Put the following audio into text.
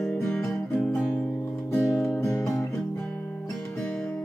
(no speech)